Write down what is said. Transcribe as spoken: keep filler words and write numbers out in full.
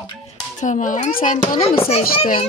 Tamam, sen de onu mu seçtin?